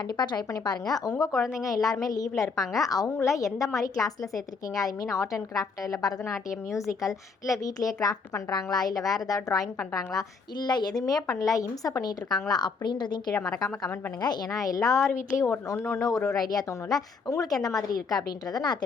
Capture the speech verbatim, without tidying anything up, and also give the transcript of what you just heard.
கண்டிப்பாக ட்ரை பண்ணி பாருங்கள். உங்கள் குழந்தைங்க எல்லாருமே லீவில் இருப்பாங்க. அவங்கள எந்த மாதிரி கிளாஸில் சேர்த்துருக்கீங்க? I mean art and craft, இல்லை பரதநாட்டியம், மியூசிக்கல், இல்லை வீட்லேயே கிராஃப்ட் பண்ணுறாங்களா, இல்லை வேறு ஏதாவது ட்ராயிங் பண்ணுறாங்களா, இல்லை எதுவுமே பண்ணல இம்சை பண்ணிகிட்டு இருக்காங்களா அப்படின்றதையும் கீழே மறக்காமல் கமெண்ட் பண்ணுங்கள். ஏன்னா எல்லார் வீட்லேயும் ஒன்று ஒன்று ஒரு ஒரு ஐடியா தோணும்ல, உங்களுக்கு எந்த மாதிரி இருக்குது அப்படின்றத நான்.